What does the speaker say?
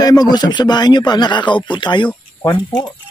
Tayo mag-usap sa bahay niyo pa, nakakaupo tayo. Kwan po.